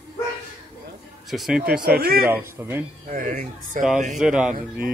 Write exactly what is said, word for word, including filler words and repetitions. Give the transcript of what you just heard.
sessenta e sete graus, tá vendo? É, em Tá zerado. E